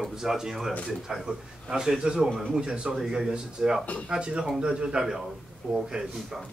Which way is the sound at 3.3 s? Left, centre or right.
Right.